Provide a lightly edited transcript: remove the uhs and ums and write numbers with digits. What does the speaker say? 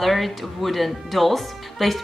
Wooden dolls placed